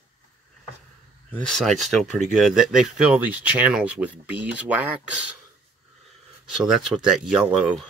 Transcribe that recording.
This side's still pretty good. They fill these channels with beeswax. So that's what that yellow